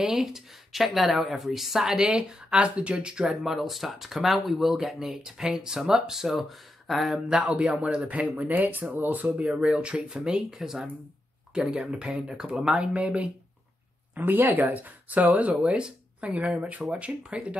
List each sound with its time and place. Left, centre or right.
0.0 s speech: centre
3.4 s speech: centre
7.2 s speech: right
9.3 s speech: right
14.2 s speech: right